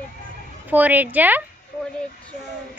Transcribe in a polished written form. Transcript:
4 8 जा 4 8.